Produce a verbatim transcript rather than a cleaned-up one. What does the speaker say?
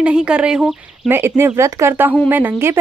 नहीं कर रहे हो, मैं इतने व्रत करता हूँ, मैं नंगे।